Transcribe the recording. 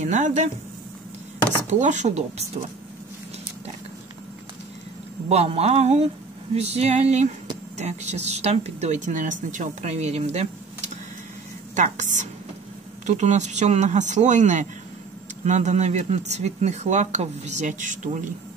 Надо. Сплошь удобство. Так. Бумагу взяли. Так, сейчас штампик давайте, наверное, сначала проверим, да? Такс. Тут у нас все многослойное. Надо, наверное, цветных лаков взять, что ли.